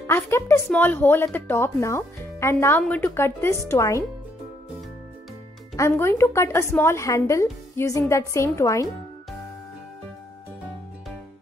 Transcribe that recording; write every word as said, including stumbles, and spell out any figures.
I've kept a small hole at the top now, and now I'm going to cut this twine. I'm going to cut a small handle using that same twine.